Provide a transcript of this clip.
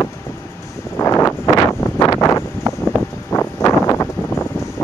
(no speech)